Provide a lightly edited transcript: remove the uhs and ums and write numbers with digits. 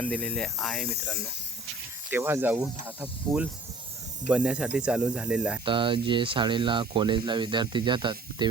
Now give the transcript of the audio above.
दिलेले आहे मित्रांनो. तेव्हा जाऊन आता पूल बनण्यासाठी चालू झालेला आहे. आता जे शाळेला, कॉलेजला विद्यार्थी जातात ते.